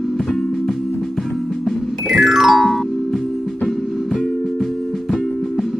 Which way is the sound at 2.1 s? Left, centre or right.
Centre.